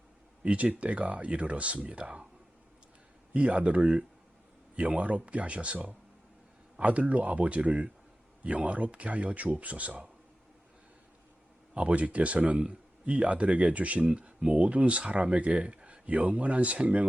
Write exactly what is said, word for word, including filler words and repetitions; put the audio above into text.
이제 때가 이르렀습니다. 이 아들을 영화롭게 하셔서 아들로 아버지를 영화롭게 하여 주옵소서. 아버지께서는 이 아들에게 주신 모든 사람에게 영원한 생명을